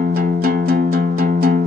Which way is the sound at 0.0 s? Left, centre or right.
Right.